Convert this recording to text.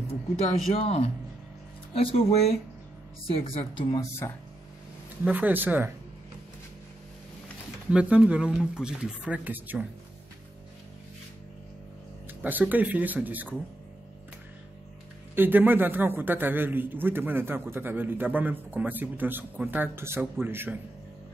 Beaucoup d'argent. Est-ce que vous voyez? C'est exactement ça. Mes frères et sœurs, maintenant nous allons nous poser de vraies questions. Parce que quand il finit son discours, il demande d'entrer en contact avec lui. Il vous demande d'entrer en contact avec lui. D'abord même pour commencer, il vous donne son contact, tout ça pour le joindre.